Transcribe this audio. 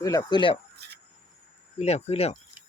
คือแล้ว คือแล้ว คือแล้ว คือแล้ว